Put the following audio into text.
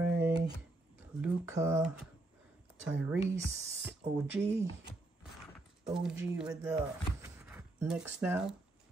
Ray, Luka, Tyrese, OG with the Knicks now.